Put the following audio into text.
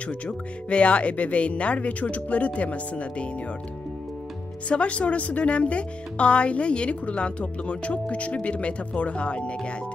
Çocuk veya ebeveynler ve çocukları temasına değiniyordu. Savaş sonrası dönemde aile yeni kurulan toplumun çok güçlü bir metaforu haline geldi.